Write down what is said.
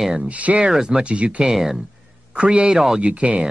Share as much as you can. Create all you can.